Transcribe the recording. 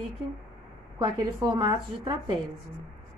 Fique com aquele formato de trapézio.